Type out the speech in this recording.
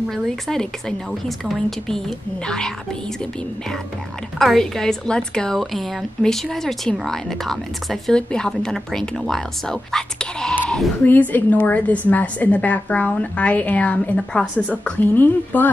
I'm really excited because I know he's going to be not happy. He's gonna be mad, mad. All right, you guys, let's go, and make sure you guys are Team Mariah in the comments because I feel like we haven't done a prank in a while, so let's get it. Please ignore this mess in the background. I am in the process of cleaning, but